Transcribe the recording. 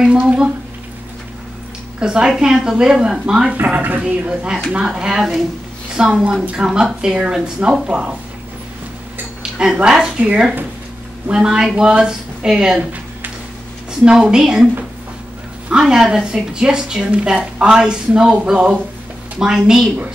Removal? Because I can't live at my property with not having someone come up there and snowplow. And last year, when I was snowed in, I had a suggestion that I snowblow my neighbors.